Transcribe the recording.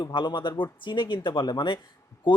ভালো মাদারবোর্ড চিনে কিনতে পারলে, মানে।